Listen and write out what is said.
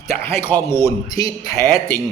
จะให้ข้อมูลที่แท้จริง